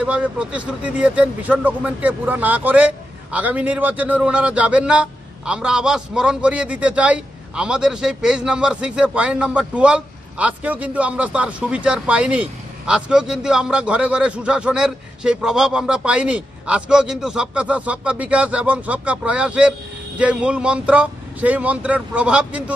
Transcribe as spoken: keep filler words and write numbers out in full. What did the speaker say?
যেভাবে প্রতিশ্রুতি দিয়েছেন, ভিশন ডকুমেন্টকে পুরো না করে আগামী নির্বাচনের ওনারা যাবেন না। আমরা আবার স্মরণ করিয়ে দিতে চাই, আমাদের সেই পেজ নাম্বার সিক্সে point number twelve, আজকেও কিন্তু আমরা তার সুবিচার পাইনি। আজকেও কিন্তু আমরা ঘরে ঘরে সুশাসনের সেই প্রভাব আমরা পাইনি। আজকেও কিন্তু সবকা সাথ সবকা বিকাশ এবং সবকা প্রয়াসের যে মূল মন্ত্র, সেই মন্ত্রের প্রভাব কিন্তু।